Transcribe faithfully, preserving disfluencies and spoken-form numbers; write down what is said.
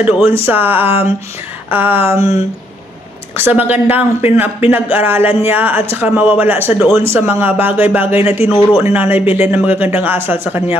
Doon sa um, um, sa magandang pin- pinag-aralan niya at saka mawawala sa doon sa mga bagay-bagay na tinuro ni Nanay Belen na magagandang asal sa kanya.